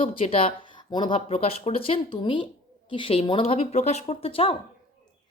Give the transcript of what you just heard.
যেটা মনোভাব প্রকাশ করেছেন, তুমি কি সেই মনোভাবই প্রকাশ করতে চাও?